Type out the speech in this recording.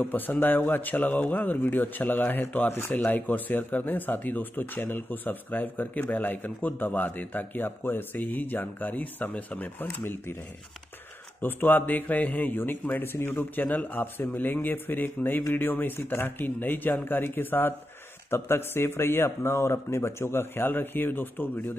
पसंद आया होगा, अच्छा लगा होगा। अगर वीडियो अच्छा लगा है तो आप इसे लाइक और शेयर कर दें। साथ ही दोस्तों चैनल को सब्सक्राइब करके बेल आइकन को दबा दें ताकि आपको ऐसे ही जानकारी समय समय पर मिलती रहे। दोस्तों आप देख रहे हैं unique medicine YouTube channel. आपसे मिलेंगे फिर एक नई वीडियो में इसी तरह की नई जानकारी के साथ। तब तक सेफ रहिए, अपना और अपने बच्चों का ख्याल रखिए। दोस्तों वीडियो।